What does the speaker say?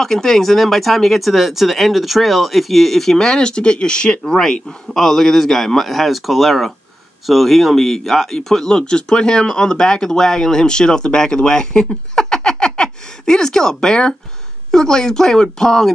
Fucking things, and then by the time you get to the end of the trail, if you manage to get your shit right, oh, look at this guy has cholera, so he gonna be, just put him on the back of the wagon, let him shit off the back of the wagon. Did he just kill a bear? He looked like he's playing with Pong.